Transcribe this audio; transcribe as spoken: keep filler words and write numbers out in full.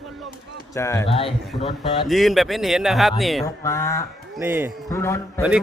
ใช่ ไปคุณนนท์เปิด ยืนแบบเห็นๆนะครับนี่ ยกมา นี่ คุณนนท์ ตอนนี้